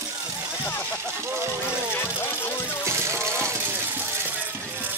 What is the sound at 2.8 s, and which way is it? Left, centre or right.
Music, right.